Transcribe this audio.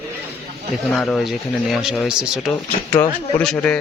দেখুন আরও যেখানে নিয়ে আসা হয়েছে ছোট ছোট্ট পরিসরে।